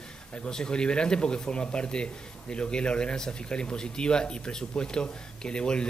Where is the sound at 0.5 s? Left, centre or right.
Centre.